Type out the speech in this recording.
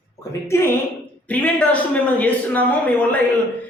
ఒక వ్యక్తిని prevent arrest మిమ్మల్ని చేస్తున్నాము, మీ వల్ల.